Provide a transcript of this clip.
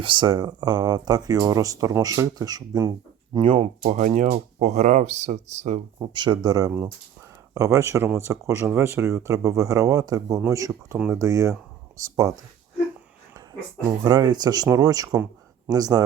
Все. А так його розтормошити, щоб він днем поганяв, погрався, це взагалі даремно. А вечором, оце кожен вечір його треба вигравати, бо ночі потім не дає спати. Ну, грається шнурочком, не знаю.